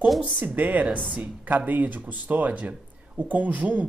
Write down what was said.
Considera-se cadeia de custódia o conjunto